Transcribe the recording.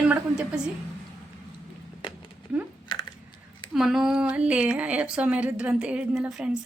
ಏನು ಮಾಡ್ಕೊಂತೀಯಪ್ಪಾಜಿ? ಹ್ಞೂ, ಮನು ಅಲ್ಲಿ ಅಯ್ಯಪ್ಪ ಸ್ವಾಮಿಯರು ಇದ್ರು ಅಂತ ಹೇಳಿದ್ನಲ್ಲ ಫ್ರೆಂಡ್ಸ್.